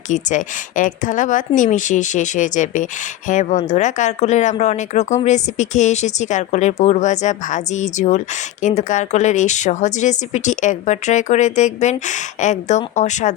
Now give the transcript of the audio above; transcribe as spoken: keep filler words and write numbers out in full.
কি চাই, এক থালা ভাত নিমিষেই শেষ হয়ে যাবে। হ্যাঁ বন্ধুরা, কারকলের আমরা অনেক রকম রেসিপি খেয়ে এসেছি, কারকলের পুরভাজা, ভাজি, ঝোল, কিন্তু কারকলের এই সহজ রেসিপিটি একবার ট্রাই করে দেখবেন, একদম অসাধারণ।